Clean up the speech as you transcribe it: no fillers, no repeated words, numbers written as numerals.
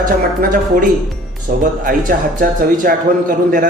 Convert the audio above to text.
मटणाच्या फोडी सोबत आईच्या हातच्या चवीची आठवण करून देणारे.